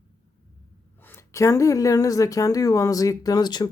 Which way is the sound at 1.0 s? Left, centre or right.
Centre.